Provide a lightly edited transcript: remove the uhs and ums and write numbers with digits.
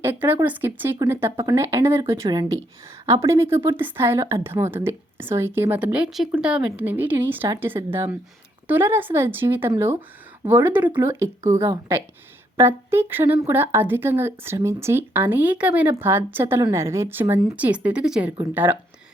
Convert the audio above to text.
ఎక్కడ కూడా స్కిప్ చేయకుండా తప్పకుండా ఎండ్ వరకు చూడండి. అప్పుడే మీకు పూర్తి స్థాయిలో అర్థమవుతుంది. సో ఇక మాత్రం లేట్ చేయకుండా వెంటనే వీడియోని స్టార్ట్ చేసేద్దాం. తులరాశి వారి జీవితంలో ఒడిదుడుకులు ఎక్కువగా ఉంటాయి. ప్రతి క్షణం కూడా అధికంగా శ్రమించి అనేకమైన బాధ్యతలు నెరవేర్చి మంచి స్థితికి చేరుకుంటారు.